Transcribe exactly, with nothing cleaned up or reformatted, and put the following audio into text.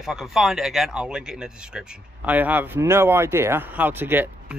If I can find it again, I'll link it in the description. I have no idea how to get